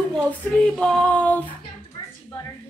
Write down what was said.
Two balls, three balls.